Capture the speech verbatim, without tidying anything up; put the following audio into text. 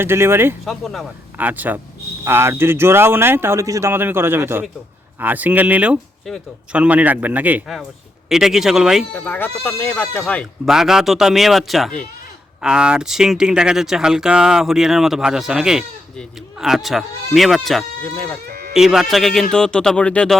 Delivery সম্পূর্ণ আমার। আচ্ছা, আর যদি জোড়াও নেয় তাহলে কিছু দামাদামি করা যাবে তো? সীমিত। আর সিঙ্গেল নিলেও সীমিত। সম্মানই রাখবেন নাকি? হ্যাঁ, অবশ্যই। এটা কি ছাগল ভাই? এটা বাঘা তো মেয়ে বাচ্চা ভাই। বাঘা তোতা মেয়ে বাচ্চা। জি। আর শিং টিং দেখা যাচ্ছে হালকা হরিয়ানার মতো ভাজ আছে নাকি? জি জি। আচ্ছা, মেয়ে বাচ্চা। জি, মেয়ে বাচ্চা। এই বাচ্চাকে কিন্তু তোতাপুরিতে দেওয়া।